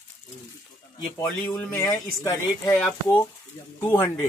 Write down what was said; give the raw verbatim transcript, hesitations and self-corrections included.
ये पॉली वूल में है, इसका रेट है आपको टू हंड्रेड।